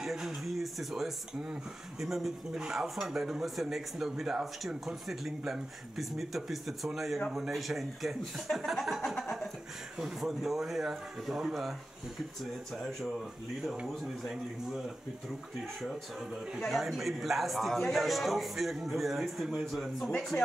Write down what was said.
Irgendwie ist das alles immer mit dem Aufwand, weil du musst ja am nächsten Tag wieder aufstehen und kannst nicht liegen bleiben bis Mittag, bis der Sonne irgendwo reinscheint, gell? Und von daher, ja, aber da gibt's ja jetzt auch schon Lederhosen, ist eigentlich nur bedruckte Shirts oder Ja, ja, im Plastik und der Stoff irgendwie. Ich hab das letzte Mal so einen Mann gesehen,